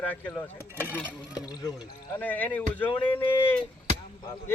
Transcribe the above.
રાખેલો છે અને એની ઉજવણીની.